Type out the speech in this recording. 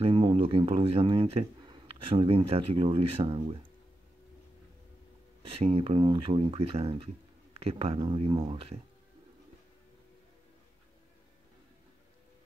Nel mondo che improvvisamente sono diventati colori di sangue. Segni premonitori inquietanti che parlano di morte.